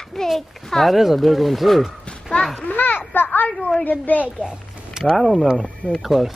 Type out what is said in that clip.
Big That is a big one too. But ours were the biggest. I don't know. They're close.